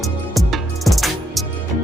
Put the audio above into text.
(no speech)